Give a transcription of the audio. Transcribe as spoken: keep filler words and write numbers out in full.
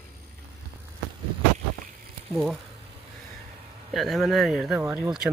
Bu. Yani hemen her yerde var. Yol kenarı.